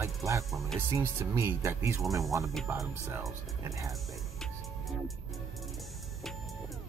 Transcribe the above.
Like black women. It seems to me that these women want to be by themselves and have babies.